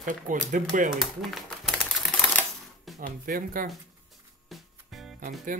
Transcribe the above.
Такой дебелый пульт. Антенка.